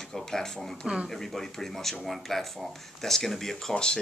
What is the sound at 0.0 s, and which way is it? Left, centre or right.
Speech, centre.